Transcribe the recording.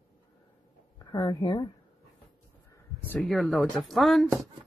card here. So you're loads of fun.